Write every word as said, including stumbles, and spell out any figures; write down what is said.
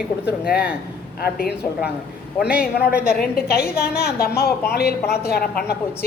கொடுத்துருங்க அப்படின்னு சொல்கிறாங்க. உடனே இவனோட இந்த ரெண்டு கை தானே அந்த அம்மாவை பாலியல் பலாத்காரம் பண்ண போச்சு.